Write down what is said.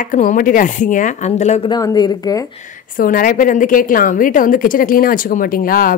டக்குன்னு ஒமட்டிடாதீங்க, அந்தளவுக்கு தான் வந்து இருக்குது. ஸோ நிறைய பேர் வந்து கேட்கலாம், வீட்டை வந்து கிச்சனை க்ளீனாக வச்சுக்க மாட்டிங்களா?